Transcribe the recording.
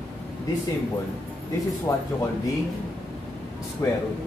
This symbol, this is what you call the square root.